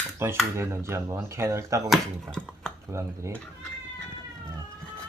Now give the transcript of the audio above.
어떤 식으로 되는지 한번 캔을 따보겠습니다. 고양이들이.